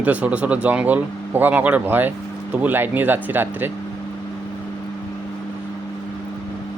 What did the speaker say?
ছোটো ছোটো জঙ্গল, পোকামাকড়ের ভয়, তবু লাইট নিয়ে যাচ্ছি রাত্রে।